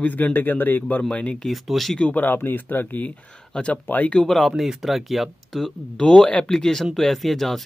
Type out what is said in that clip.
24 घंटे के अंदर एक बार माइनिंग की, सतोशी के ऊपर आपने इस तरह की, अच्छा पाई के ऊपर आपने इस तरह किया, तो दो एप्लीकेशन तो ऐसी हैं जहाँ से।